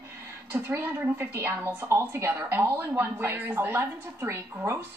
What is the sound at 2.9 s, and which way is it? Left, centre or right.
A woman's voice, right.